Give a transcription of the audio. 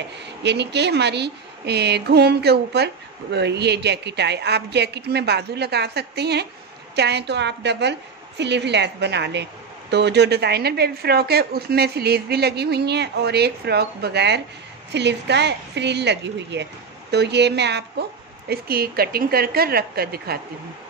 यानी कि हमारी घूम के ऊपर ये जैकेट आए। आप जैकेट में बाजू लगा सकते हैं, चाहें तो आप double sleeve less बना लें। तो जो designer baby frock है उसमें स्लीव भी लगी हुई हैं और एक फ्रॉक बगैर स्लीव का फ्रिल लगी हुई है। तो ये मैं आपको इसकी कटिंग कर कर रख कर दिखाती हूँ।